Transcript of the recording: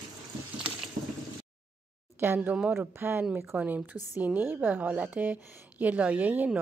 گندما رو پهن می‌کنیم تو سینی به حالت یه لایه.